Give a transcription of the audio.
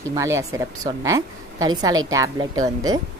Himalaya syrup சொன்னேன். கரிசாலை tablet வந்து.